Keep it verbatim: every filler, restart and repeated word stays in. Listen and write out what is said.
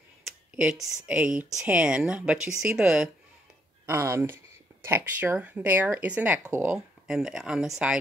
It's a tin, but you see the um, texture there? Isn't that cool? And on the side.